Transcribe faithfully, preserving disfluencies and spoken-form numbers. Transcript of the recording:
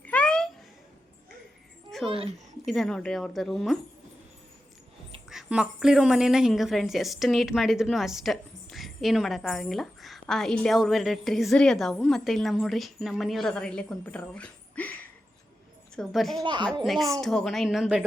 Hi. So ಇದೆ ನೋಡ್ರಿ ಅವ್ರದ್ದು ರೂಮ್. ಮಕ್ಕಳಿರೋ ಮನೇನ ಹಿಂಗೆ ಫ್ರೆಂಡ್ಸ್, ಎಷ್ಟು ನೀಟ್ ಮಾಡಿದ್ರು ಅಷ್ಟು, ಏನು ಮಾಡೋಕ್ಕಾಗಂಗಿಲ್ಲ. ಇಲ್ಲಿ ಅವ್ರ ಎರಡು ಟ್ರೆಸರಿ ಅದಾವು. ಮತ್ತು ಇಲ್ಲಿ ನಮ್ಮ ನೋಡ್ರಿ, ನಮ್ಮ ಮನೆಯವ್ರು ಅದಾರ, ಇಲ್ಲೇ ಕುಂತ್ಬಿಟ್ರ ಅವರು. ಸೊ ಬರ್ರಿ, ಮತ್ತೆ ನೆಕ್ಸ್ಟ್ ಹೋಗೋಣ ಇನ್ನೊಂದು ಬೆಡ್ರೂಮ್.